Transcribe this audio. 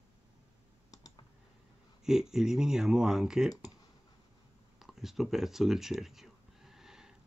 E eliminiamo anche questo pezzo del cerchio.